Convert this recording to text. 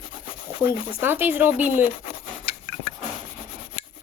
Chuj, na tej zrobimy.